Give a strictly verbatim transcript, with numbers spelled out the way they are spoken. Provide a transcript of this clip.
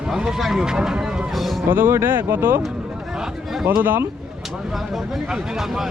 কত গো এটা? কত কত দাম?